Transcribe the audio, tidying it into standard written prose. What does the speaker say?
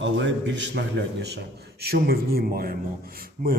Але більш наглядніша. Що ми в ній маємо? Ми